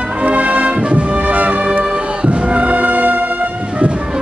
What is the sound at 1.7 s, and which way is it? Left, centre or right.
Music, right.